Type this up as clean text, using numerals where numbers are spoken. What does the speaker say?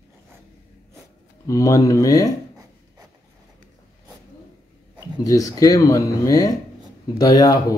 मन में, जिसके मन में दया हो।